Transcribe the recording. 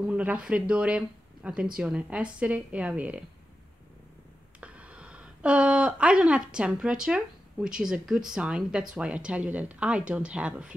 Un raffreddore. Attenzione, essere e avere. I don't have temperature, which is a good sign. That's why I tell you that I don't have a flu.